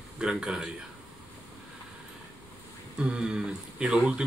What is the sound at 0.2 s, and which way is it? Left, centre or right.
Speech, centre.